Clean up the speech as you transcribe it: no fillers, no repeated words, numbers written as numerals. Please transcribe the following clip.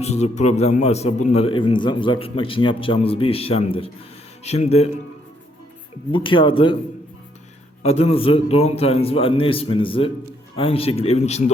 Olumsuzluk problem varsa bunları evinizden uzak tutmak için yapacağımız bir işlemdir. Şimdi bu kağıdı adınızı, doğum tarihinizi ve anne isminizi aynı şekilde evin içinde.